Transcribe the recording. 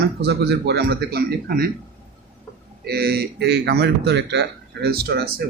খোঁজাখুঁজির পরে আমরা দেখলাম এখানে এই গামের ভিতরে একটা রেজিস্টার আছে।